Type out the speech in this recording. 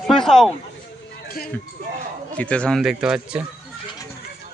Sound. চিতা sound দেখতে পাচ্ছ।